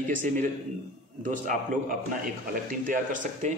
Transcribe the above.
तरीके से मेरे दोस्त आप लोग अपना एक अलग टीम तैयार कर सकते हैं।